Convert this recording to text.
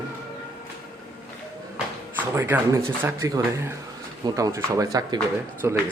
সবাই গার্মেন্টসে চাকরি করে, মোটামুটি সবাই চাকরি করে চলে গেছে।